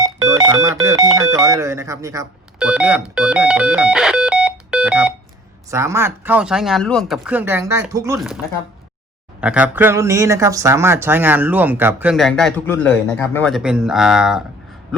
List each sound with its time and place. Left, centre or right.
0.0 s speech: centre
9.4 s speech: centre